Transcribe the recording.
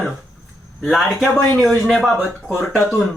लाडक्या बहीण योजनेबाबत कोर्टातून.